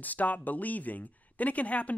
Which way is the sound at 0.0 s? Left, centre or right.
Left.